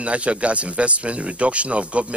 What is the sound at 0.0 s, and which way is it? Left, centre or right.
Speech, right.